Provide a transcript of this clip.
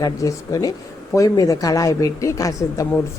Cut చేసుకొని పొయ్యి మీద కళాయి పెట్టి కాసింత 3.